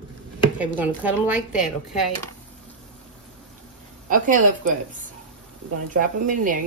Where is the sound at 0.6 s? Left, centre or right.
Centre.